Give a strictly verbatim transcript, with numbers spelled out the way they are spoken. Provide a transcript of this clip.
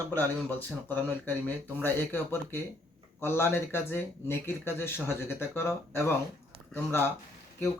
রাব্বুল আলামিন বলছেন কোরআনুল কারিমে, তোমরা একে অপরকে কল্যাণের কাজে, নেকির কাজে সহযোগিতা করো এবং তোমরা কেউ।